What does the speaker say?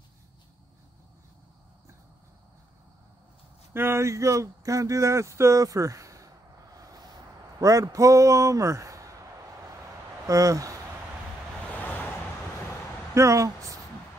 You know, you go kind of do that stuff, or write a poem, or you know,